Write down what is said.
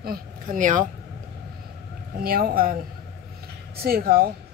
ข้าวเหนียว ข้าวเหนียวซื้อเขา